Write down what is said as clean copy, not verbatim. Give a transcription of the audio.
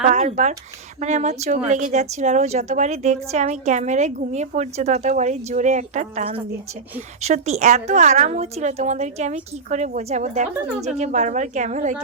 বারবার মানে আমার চোখ লেগে যাচ্ছিলো, আর ও যতবারই দেখছে আমি ক্যামেরায় ঘুমিয়ে পড়ছে ততবারই জোরে একটা টান দিচ্ছে। সত্যি এত আরাম হচ্ছিল, তোমাদেরকে আমি কি করে বোঝাবো। দেখো নিজেকে বারবার ক্যামেরায়।